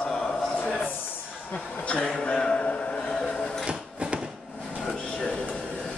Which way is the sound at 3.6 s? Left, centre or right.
Right.